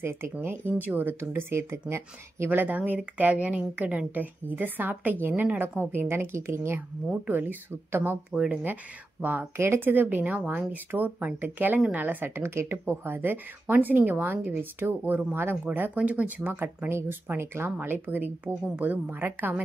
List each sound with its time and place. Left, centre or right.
0.0 s speech: right
2.5 s speech: right
7.2 s speech: right